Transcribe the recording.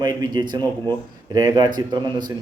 വിജയിച്ച് നോക്കുമ്പോൾ രേഖാചിത്രം എന്ന സിനിമ.